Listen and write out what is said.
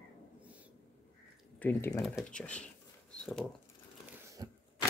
20 manufacture. So.